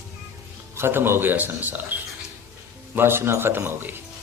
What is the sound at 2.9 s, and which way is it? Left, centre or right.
A man's voice, right.